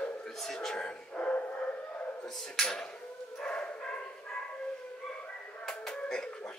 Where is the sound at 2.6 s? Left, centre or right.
Centre.